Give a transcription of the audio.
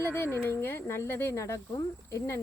நல்லதே நினைங்க, நல்லதே நடக்கும். என்ன.